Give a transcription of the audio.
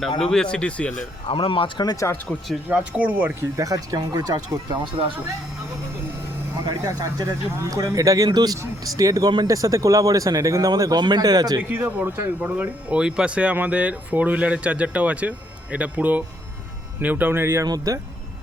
WBSEDCL এর। আমরা মাঝখানে চার্জ করছি, চার্জ করবো আর কি, দেখাচ্ছি কেমন করে চার্জ করতে। আমার সাথে আসো। আমার গাড়িতে চার্জার আজকে ভুল করে আমি এটা কিন্তু স্টেট গভর্নমেন্টের সাথে কোলাবোরেশন, এটা কিন্তু আমাদের গভর্নমেন্টের আছে। দেখিয়ে দাও বড় গাড়ি। ওই পাশে আমাদের ফোর হুইলারের চার্জারটাও আছে। এটা পুরো নিউ টাউন এরিয়ার মধ্যে।